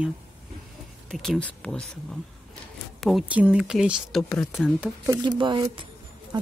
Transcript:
Таким способом. Паутинный клещ 100% погибает.